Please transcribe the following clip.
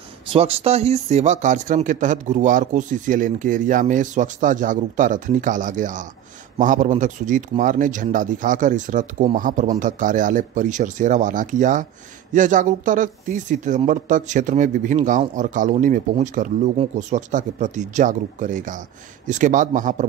स्वच्छता ही सेवा कार्यक्रम के तहत गुरुवार को CCL के एरिया में स्वच्छता जागरूकता रथ निकाला गया। महाप्रबंधक सुजीत कुमार ने झंडा दिखाकर इस रथ को महाप्रबंधक कार्यालय परिसर से रवाना किया। यह जागरूकता रथ 30 सितंबर तक क्षेत्र में विभिन्न गांव और कॉलोनी में पहुंचकर लोगों को स्वच्छता के प्रति जागरूक करेगा। इसके बाद महाप्रबंधक।